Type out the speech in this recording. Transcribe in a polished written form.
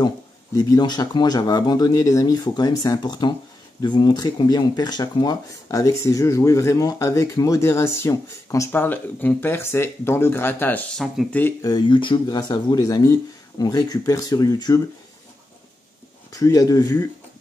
Les bilans chaque mois, j'avais abandonné les amis, il faut quand même, c'est important de vous montrer combien on perd chaque mois avec ces jeux. Jouez vraiment avec modération. Quand je parle qu'on perd, c'est dans le grattage, sans compter YouTube. Grâce à vous les amis, on récupère sur YouTube. Plus il y a de vues,